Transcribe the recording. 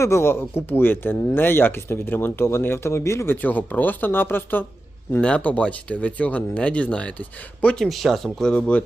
Ви купуєте неякісно відремонтований автомобіль, ви цього просто-напросто не побачите, ви цього не дізнаєтесь. Потім з часом, коли ви будете